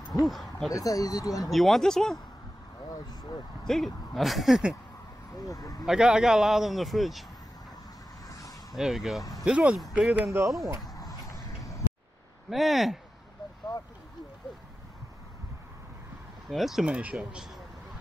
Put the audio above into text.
Whew, okay. That's easy to unhook. You want this one? Oh, sure. Take it. I got a lot of them in the fridge. There we go. This one's bigger than the other one. Man. Yeah, that's too many sharks.